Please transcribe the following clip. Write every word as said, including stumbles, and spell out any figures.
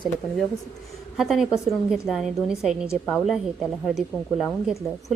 पण व्यवस्थित हाताने पसरून घेतलं आणि दोन्ही साईडनी जे पावलं आहे त्याला हळदी कुंकू लावून घेतलं. फुल.